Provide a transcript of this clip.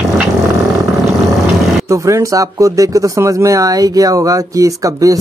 तो फ्रेंड्स आपको देख के तो समझ में आ ही गया होगा कि इसका बेस।